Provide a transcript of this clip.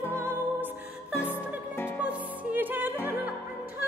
Vows, thus to neglect both Citerella and her.